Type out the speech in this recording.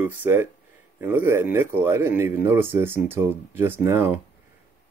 Set. And look at that nickel. I didn't even notice this until just now.